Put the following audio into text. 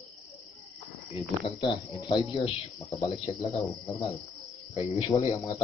Ibutang ta, in 5 years, makabalik siya lakaw, normal. Kay usually, ang mga